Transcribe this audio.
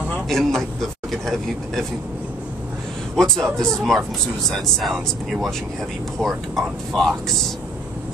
In like the fucking heavy, heavy. What's up? This is Mark from Suicide Silence, and you're watching Heavy Pork on Fox.